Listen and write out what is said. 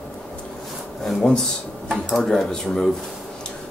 And once the hard drive is removed,